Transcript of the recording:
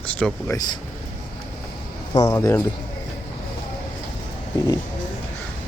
Stop guys. ആ, അതേ ഉണ്ട്. ഈ.